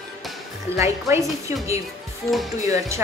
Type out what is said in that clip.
Likewise, if you give food to your child.